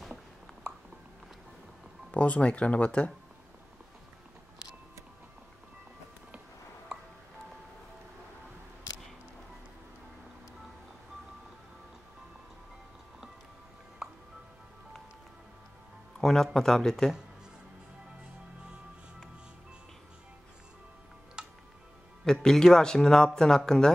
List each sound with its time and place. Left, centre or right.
2.0 s speech: left
16.2 s music: centre
16.5 s speech: centre
21.4 s music: centre
22.2 s speech: centre